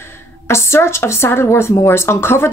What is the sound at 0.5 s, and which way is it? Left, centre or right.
Speech, left.